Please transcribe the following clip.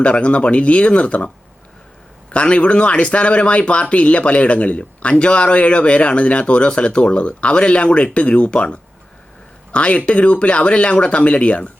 ഇറങ്ങുന്ന പണി ലീഗ് നിർത്തണം. കാരണം ഇവിടുന്ന് അടിസ്ഥാനപരമായി പാർട്ടി ഇല്ല പലയിടങ്ങളിലും. 5 6 7 പേരാണ് ഇതിനകത്ത് ഓരോ സ്ഥലത്തും ഉള്ളത്. അവരെല്ലാം കൂടെ 8 ഗ്രൂപ്പാണ്. ആ 8 ഗ്രൂപ്പിൽ അവരെല്ലാം കൂടെ തമ്മിലടിയാണ്.